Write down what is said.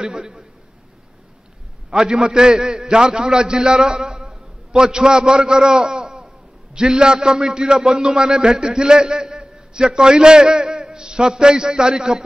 ଆଜି ମତେ ଝାରସୁଗୁଡ଼ା ଜିଲ୍ଲାର ପଛୁଆ ବର୍ଗର ଜିଲ୍ଲା କମିଟିର ବନ୍ଧୁମାନେ ଭେଟିଥିଲେ। ସେ କହିଲେ 27 ତାରିଖ।